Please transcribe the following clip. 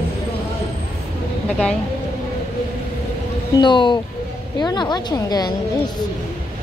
The guy. No, you're not watching then this.